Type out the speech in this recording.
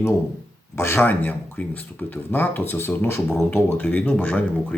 Бажанням України вступити в НАТО, це все одно, що обґрунтовувати війну бажанням України.